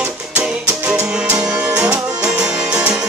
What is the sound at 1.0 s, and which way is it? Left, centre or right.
Music, centre.